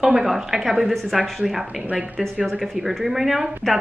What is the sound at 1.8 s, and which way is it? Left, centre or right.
Speech, right.